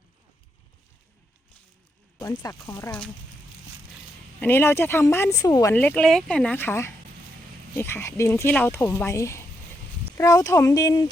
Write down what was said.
สวนสักของเรา อันนี้เราจะทำบ้านสวนเล็กๆกันนะคะ นี่ค่ะ ดินที่เราถมไว้ เราถมดิน